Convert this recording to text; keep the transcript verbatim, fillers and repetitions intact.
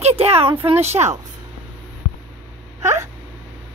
Get down from the shelf. Huh?